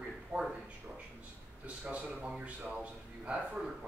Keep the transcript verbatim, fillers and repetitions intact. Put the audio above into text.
Part of the instructions, discuss it among yourselves, and if you have further questions,